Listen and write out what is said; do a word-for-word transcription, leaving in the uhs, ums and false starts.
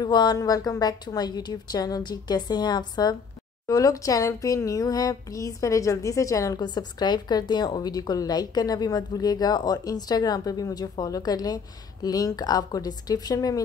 Everyone, welcome back to my YouTube channel। जी कैसे हैं आप सब? जो लोग चैनल पे न्यू हैं प्लीज़ पहले जल्दी से चैनल को सब्सक्राइब कर दें और वीडियो को लाइक करना भी मत भूलिएगा और इंस्टाग्राम पे भी मुझे फॉलो कर लें, लिंक आपको डिस्क्रिप्शन में मिल।